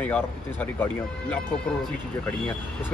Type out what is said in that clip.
यार, इतनी सारी गाड़ियाँ, लाखों करोड़ों की चीज़ें खड़ी हैं। उसमें।